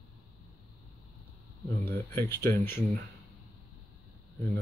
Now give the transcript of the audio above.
And the extension in